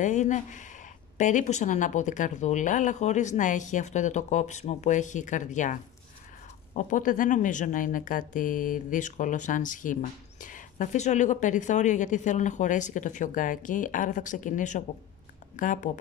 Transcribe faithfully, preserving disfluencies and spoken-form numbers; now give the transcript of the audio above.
Είναι περίπου σαν ανάποδη καρδούλα, αλλά χωρίς να έχει αυτό εδώ το κόψιμο που έχει η καρδιά. Οπότε δεν νομίζω να είναι κάτι δύσκολο σαν σχήμα. Θα αφήσω λίγο περιθώριο γιατί θέλω να χωρέσει και το φιωγκάκι, άρα θα ξεκινήσω από κάπου.